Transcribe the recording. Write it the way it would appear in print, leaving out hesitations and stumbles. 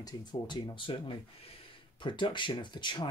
1914, or certainly production of the